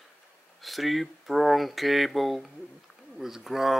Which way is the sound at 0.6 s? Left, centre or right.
Centre.